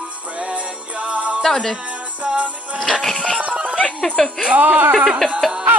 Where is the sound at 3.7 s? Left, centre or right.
Centre.